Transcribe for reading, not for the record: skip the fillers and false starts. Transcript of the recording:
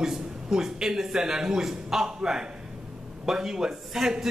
who is innocent and who is upright. But he was sent to